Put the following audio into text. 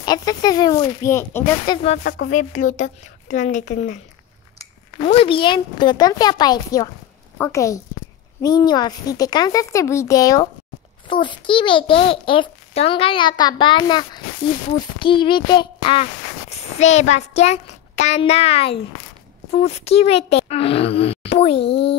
Este se ve muy bien. Entonces vamos a coger Plutón, planeta enano. Muy bien, Plutón se apareció. Ok, niños, si te cansa este video, suscríbete, ponga la campana y suscríbete a Sebastián Canal. Suscríbete. Pues.